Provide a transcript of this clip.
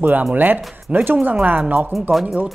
AMOLED. Nói chung rằng là nó cũng có những yếu